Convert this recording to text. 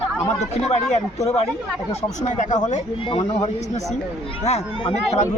আমার দক্ষিণে বাড়ি আর উত্তরে বাড়ি, একটা সবসময় দেখা হলে। আমার নাম হরেকৃষ্ণ সিং। হ্যাঁ, আমি খেলাধুলা।